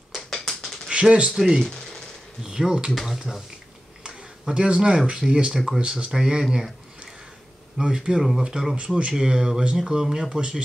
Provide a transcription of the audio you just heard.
6-3. Елки-моталки. Вот я знаю, что есть такое состояние, но и в первом, во втором случае возникло у меня после